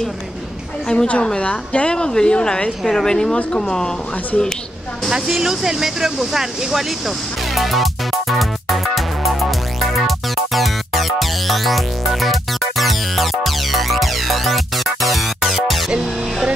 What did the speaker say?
Horrible. Hay mucha humedad. Ya habíamos venido una vez, pero venimos como así. Así luce el metro en Busan, igualito. El tren